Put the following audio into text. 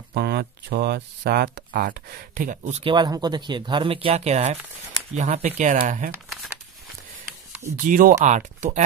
5 6 7 8, ठीक है। उसके बाद हमको देखिए घर में क्या कह रहा है, यहाँ पे कह रहा है 0 8, तो।